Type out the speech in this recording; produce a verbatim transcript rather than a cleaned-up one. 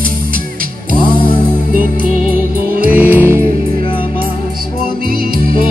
Cuando todo era más bonito.